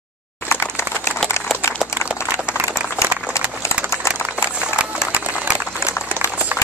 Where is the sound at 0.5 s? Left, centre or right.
Left.